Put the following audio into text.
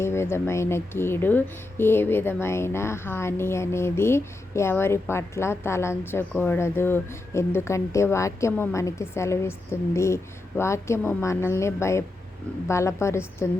విధమైన కీడు, ఏ విధమైన హాని అనేది ఎవరి పట్ల తలంచకూడదు. ఎందుకంటే వాక్యము మనకి సెలవిస్తుంది, వాక్యము మనల్ని బలపరుస్తుంది.